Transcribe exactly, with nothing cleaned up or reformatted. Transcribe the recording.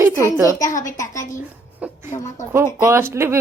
তুই তো। যেতে হবে, টাকা দিয়ে জমা করতে। খুব কস্টলি।